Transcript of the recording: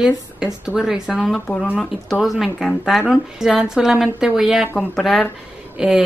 Estuve revisando uno por uno y todos me encantaron. Ya solamente voy a comprar.